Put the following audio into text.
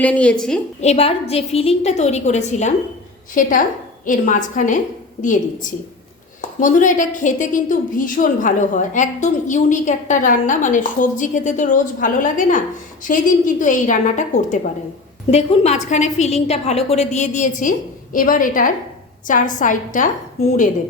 তুলে নিয়েছি। এবার যে ফিলিংটা তৈরি করেছিলাম সেটা এর মাঝখানে দিয়ে দিচ্ছি। বন্ধুরা, এটা খেতে কিন্তু ভীষণ ভালো হয়, একদম ইউনিক একটা রান্না। মানে সবজি খেতে তো রোজ ভালো লাগে না, সেই দিন কিন্তু এই রান্নাটা করতে পারেন। দেখুন, মাঝখানে ফিলিংটা ভালো করে দিয়ে দিয়েছি। এবার এটার চার সাইডটা মুড়ে দেব।